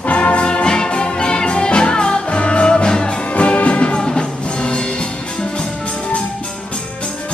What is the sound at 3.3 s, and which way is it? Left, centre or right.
Music, left.